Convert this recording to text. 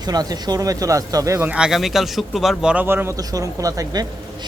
আছে, শোরুমে চলে আসতে হবে। এবং আগামীকাল শুক্রবার বরাবরের মতো শোরুম খোলা থাকবে।